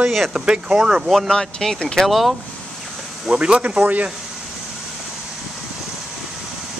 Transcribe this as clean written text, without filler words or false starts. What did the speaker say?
At the big corner of 119th and Kellogg. We'll be looking for you.